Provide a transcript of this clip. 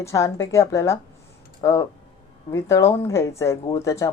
छानपैकी आपल्याला वितळवून घ्यायचं आहे गूळ त्याच्या.